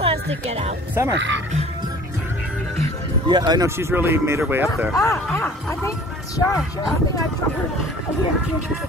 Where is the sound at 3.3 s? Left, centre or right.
Right.